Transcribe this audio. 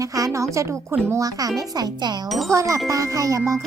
นะคะ น้องจะดูขุ่นมัวค่ะ ไม่ใสแจ๋วทุกคนหลับตาค่ะอย่ามอง